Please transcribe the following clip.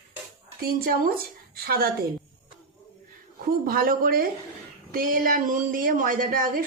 3 চামচ সাদা তেল। খুব ভালো করে তেল আর নুন দিয়ে ময়দাটা আগে